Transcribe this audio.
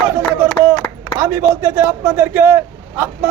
আলোচনা করব। আমি বলতে চাই আপনাদেরকে।